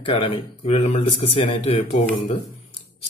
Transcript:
Academy. ഇവിടെ നമ്മൾ discuss ചെയ്യാനായിട്ട് പോകുന്നത്.